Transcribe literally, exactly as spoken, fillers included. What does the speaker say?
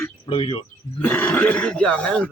ഇവിടെ വരുമോ? അങ്ങനെ.